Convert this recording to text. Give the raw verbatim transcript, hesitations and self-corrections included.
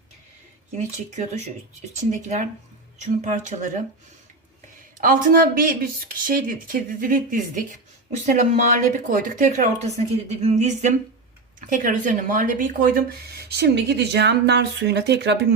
Yine çekiyordu şu içindekiler, şunun parçaları. Altına bir, bir şey kedi dili dizdik. Üstüne muhallebi koyduk. Tekrar ortasına kedi dilini dizdim. Tekrar üzerine muhallebiyi koydum. Şimdi gideceğim nar suyuna tekrar bir.